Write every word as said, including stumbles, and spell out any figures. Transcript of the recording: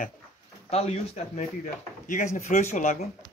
تَلہٕ یُس تہِ اَتھ میٹیٖریَل یہِ گژھِ نہٕ فرٛٲسیو لَگُن۔